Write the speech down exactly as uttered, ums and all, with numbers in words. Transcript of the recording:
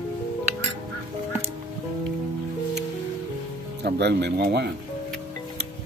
Cầm tay mềm ngon quá.